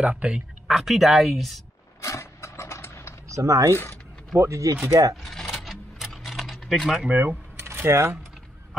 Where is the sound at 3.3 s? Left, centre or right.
Right.